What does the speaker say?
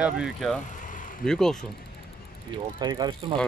Büyük ya. Büyük olsun. İyi, oltayı karıştırma.